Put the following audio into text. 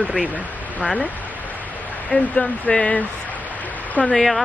River, ¿vale? Entonces, cuando llegamos